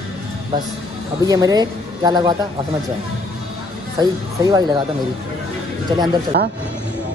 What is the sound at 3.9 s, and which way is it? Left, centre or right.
Speech, centre.